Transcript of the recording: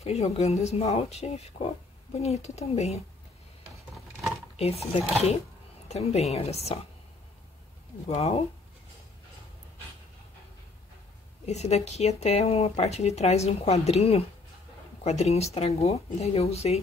Fui jogando esmalte e ficou bonito também, ó. Esse daqui também, olha só. Igual. Esse daqui até uma parte de trás de um quadrinho. O quadrinho estragou, daí eu usei.